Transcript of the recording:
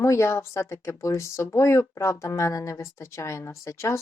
Тому я все-таки борюсь з собою, правда, в мене не вистачає на все часу.